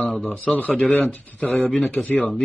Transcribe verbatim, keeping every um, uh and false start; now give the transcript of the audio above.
صدق جريء، أنت تتغيبين كثيرا.